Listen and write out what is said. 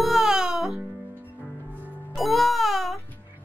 우와. 우와.